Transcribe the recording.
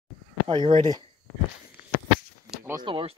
Are you ready? What's the worst?